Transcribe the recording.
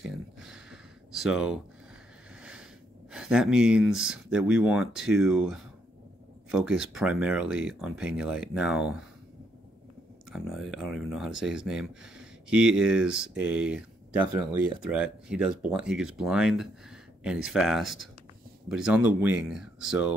Skin. So that means that we want to focus primarily on Peñalite. Now, I don't even know how to say his name. He is definitely a threat. He gives blind, and he's fast, but he's on the wing, so.